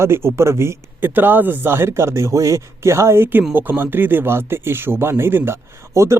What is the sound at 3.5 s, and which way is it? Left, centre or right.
Speech, right.